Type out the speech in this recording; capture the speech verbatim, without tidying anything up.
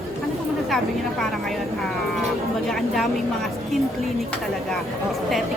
Ano po masasabi niyo na parang ngayon, ah, kumbaga ang daming mga skin clinic talaga, aesthetic.